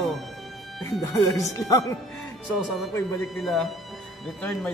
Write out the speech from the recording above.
$10 lang. So, sana po ibalik nila. Return my